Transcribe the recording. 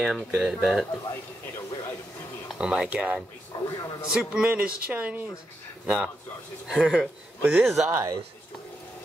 Damn good, but oh my god. Superman is Chinese. No. But his eyes.